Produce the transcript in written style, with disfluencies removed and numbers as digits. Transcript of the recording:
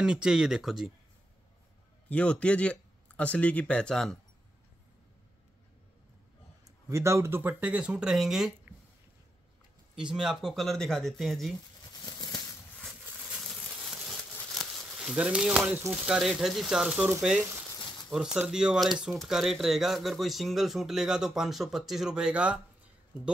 नीचे ये देखो जी, ये होती है जी असली की पहचान। विदाउट दुपट्टे के सूट रहेंगे। इसमें आपको कलर दिखा देते हैं जी। गर्मियों वाले सूट का रेट है जी 400 रुपये और सर्दियों वाले सूट का रेट रहेगा, अगर कोई सिंगल सूट लेगा तो 525 रुपये का। दो।